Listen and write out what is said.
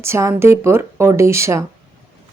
Chandipur, Odisha.